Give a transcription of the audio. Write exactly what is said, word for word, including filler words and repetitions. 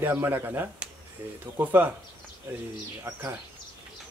Mana kana tokkoffaa akka.